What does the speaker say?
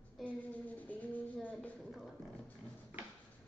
And use a different color.